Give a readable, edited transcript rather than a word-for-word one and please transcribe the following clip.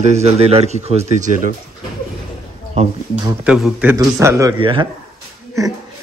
जल्दी से जल्दी लड़की खोज दीजिए लोग, हम भुगते भुगते 2 साल हो गया।